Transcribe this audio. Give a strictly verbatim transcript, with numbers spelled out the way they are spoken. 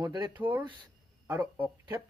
Modulators aro octave.